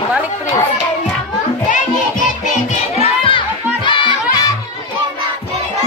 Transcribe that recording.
Balik terus.